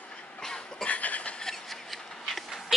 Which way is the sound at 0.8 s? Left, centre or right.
Left.